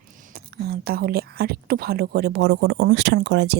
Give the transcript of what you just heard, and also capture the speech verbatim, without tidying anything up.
তাহলে আরেকটু ভালো করে বড় করে অনুষ্ঠান করা যেত।